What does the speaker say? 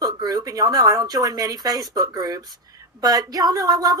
Group, and y'all know I don't join many Facebook groups, but y'all know I love